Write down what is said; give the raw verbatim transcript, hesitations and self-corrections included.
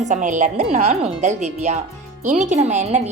சமையல்லேருந்து நான் உங்கள் திவ்யா. இன்றைக்கி நம்ம என்ன